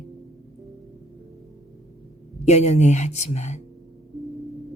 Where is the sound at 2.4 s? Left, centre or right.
Left.